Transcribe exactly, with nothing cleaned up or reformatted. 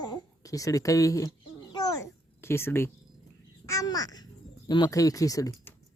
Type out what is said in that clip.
ખીચડી ખાવી છે? ખીચડી એમાં ખાવી ખીચડી.